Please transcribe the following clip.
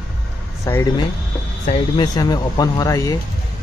Side में से हमें ओपन हो रहा है ये।